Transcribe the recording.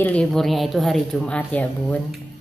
Liburnya itu hari Jumat ya Bun.